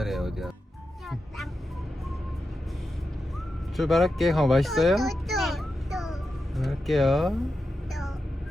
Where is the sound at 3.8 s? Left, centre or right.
Centre.